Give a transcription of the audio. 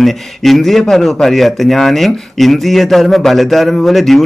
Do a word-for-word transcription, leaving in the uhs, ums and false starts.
ඉන්ද්‍රිය පරෝපරියත්ත ඥාණයෙන් ඉන්ද්‍රිය ධර්ම බල ධර්ම වල දියුණු.